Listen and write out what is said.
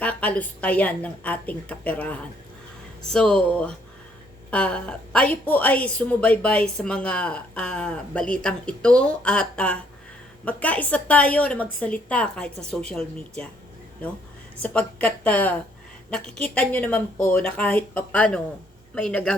Kakalustayan ng ating kaperahan. So, tayo po ay sumubaybay sa mga balitang ito at magkaisa tayo na magsalita kahit sa social media, no? Sapagkat nakikita nyo naman po na kahit papano may nagagawa.